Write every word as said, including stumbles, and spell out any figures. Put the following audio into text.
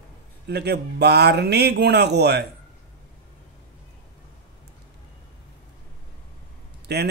એટલે કે બારની ગુણક હોય તેને.